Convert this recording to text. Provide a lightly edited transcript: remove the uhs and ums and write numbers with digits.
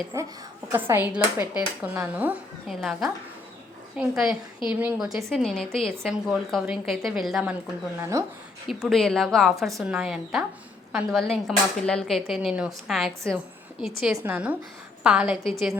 అయితే ఒక సైడ్లో పెట్టేసుకున్నాను ఇలాగా. ఇంకా ఈవినింగ్ వచ్చేసి నేనైతే SM gold కవరింగ్కి అయితే వెళ్దాం అనుకుంటున్నాను. ఇప్పుడు ఎలాగో ఆఫర్స్ ఉన్నాయంట, అందువల్ల ఇంకా మా పిల్లలకైతే నేను స్నాక్స్ ఇచ్చేసినాను, పాలైతే ఇచ్చేసినాను.